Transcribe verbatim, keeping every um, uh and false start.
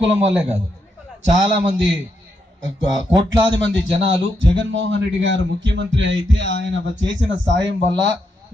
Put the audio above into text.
కులం వల్లే కాదు, చాలా మంది కోట్లాది మంది జనాలు జగన్మోహన్ రెడ్డి గారు ముఖ్యమంత్రి అయితే ఆయన చేసిన సాయం వల్ల.